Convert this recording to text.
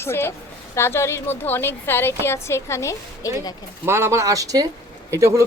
রাজৌরির মধ্যে অনেক ভ্যারাইটি আছে এখানে, এই যে দেখেন মাল আমার আসছে, এটা হলো।